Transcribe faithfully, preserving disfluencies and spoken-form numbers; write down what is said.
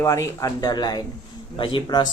લેવાની અંડરલાઈન. પછી પ્રશ્ન.